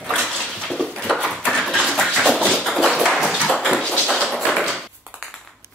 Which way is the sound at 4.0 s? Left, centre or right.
Centre.